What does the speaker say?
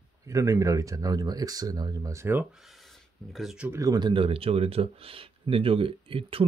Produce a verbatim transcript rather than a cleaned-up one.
이런 의미라 그랬잖아요. 나누지 마, X 나누지 마세요. 그래서 쭉 읽으면 된다 그랬죠. 그래서 근데 이제 여기 이 to.